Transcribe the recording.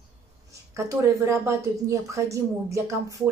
Которые вырабатывают необходимую для комфорта.